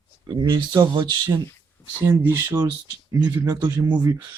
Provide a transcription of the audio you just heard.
Miejscowość Sandy Shores, nie wiem, jak to się mówi.